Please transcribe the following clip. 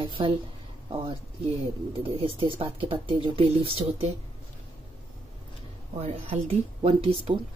जायफल और ये तेज़पात के पत्ते जो बे लीव्स जो होते हैं, और हल्दी 1 टीस्पून।